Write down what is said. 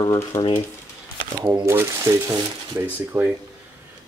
For me, a home workstation basically.